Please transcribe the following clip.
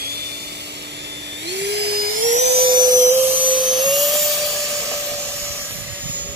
(no speech)